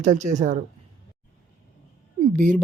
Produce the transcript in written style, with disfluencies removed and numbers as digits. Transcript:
చేశారు. బీర్.